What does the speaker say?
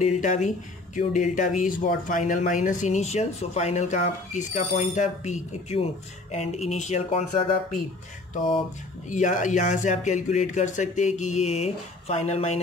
Delta V, क्यों? Delta V is what? Final minus initial. So final का किसका point था? P Q, and initial कौन सा था? पी। तो यहाँ से आप कैलकुलेट कर सकते हैं कि ये फाइनल माइनस।